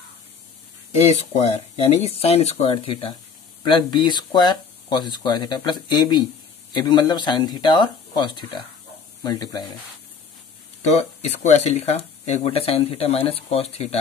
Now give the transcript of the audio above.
ए square यानी कि sine square theta plus b square cos square theta plus a b, a b मतलब sine theta और cos theta multiply में। तो इसको ऐसे लिखा, एक बटा sine theta minus cos theta।